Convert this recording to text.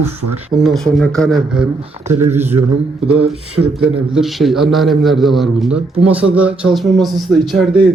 Puf var. Ondan sonra kanepem, televizyonum. Bu da sürüklenebilir şey. Anneannemlerde var bundan. Bu masada, çalışma masası da içerideydi.